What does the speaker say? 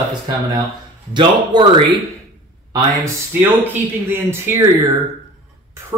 Is coming out. Don't worry, I am still keeping the interior.